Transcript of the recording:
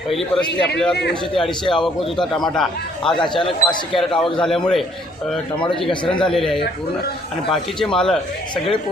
पहिली परिस्थिती आपल्याला 200 ते 250 आवक होत होता टमाटा. आज अचानक 500 कॅरेट आवक झाल्यामुळे टमाट्याची घसरण झालेली आहे पूर्ण आणि बाकीचे माल सगळे.